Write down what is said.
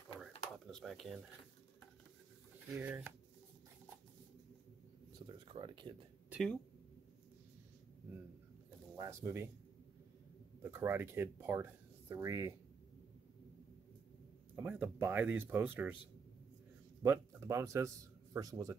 All right, popping this back in here. So there's Karate Kid 2. And the last movie, The Karate Kid Part 3. I might have to buy these posters. But at the bottom it says, first was a